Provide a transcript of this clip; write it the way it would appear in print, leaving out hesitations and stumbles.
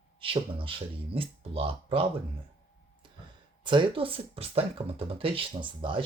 щоб наша рівність була правильною. Це є досить простенька математична задача.